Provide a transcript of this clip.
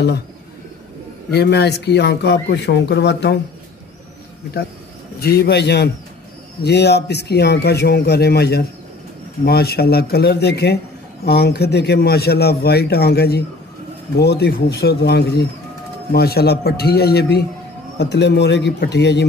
ये मैं इसकी आंख का आपको शौक करवाता हूँ बेटा। जी भाईजान, ये आप इसकी आंख का शौक कर रहे हैं भाईजान। माशाल्लाह कलर देखें, आंख देखें, माशाल्लाह वाइट आंख है जी, बहुत ही खूबसूरत आंख जी माशाल्लाह। पट्टी है, ये भी पतले मोरे की पट्टी है जी।